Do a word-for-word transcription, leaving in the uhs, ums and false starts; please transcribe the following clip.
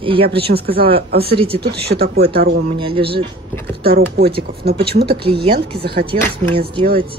И я причем сказала, а смотрите, тут еще такое таро у меня лежит, таро котиков. Но почему-то клиентке захотелось мне сделать.